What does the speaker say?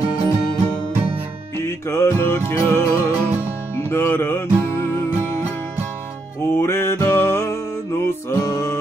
行かなきゃならぬ俺なのさ。